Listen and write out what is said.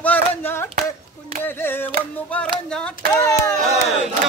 പറഞ്ഞാട്ടെ കുഞ്ഞരെ, ഒന്ന് പറഞ്ഞാട്ടെ.